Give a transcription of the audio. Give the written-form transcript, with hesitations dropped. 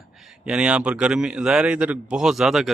यानी यहाँ पर गर्मी ज़ाहिर है इधर बहुत ज़्यादा।